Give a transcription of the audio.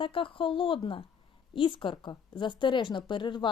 Така холодна. Іскорко, застережно перервала.